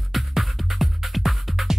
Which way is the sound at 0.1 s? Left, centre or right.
Centre.